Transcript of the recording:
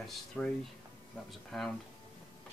S3, that was £1.